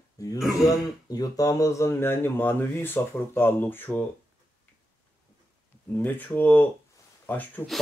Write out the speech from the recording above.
یُس زن یوٚتامَتھ زن میانہِ معنوی سفرُک تعلق چھُ، اَسہِ چھُ۔